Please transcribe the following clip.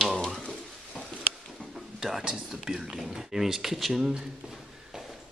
Oh, that is the building. Jamie's kitchen.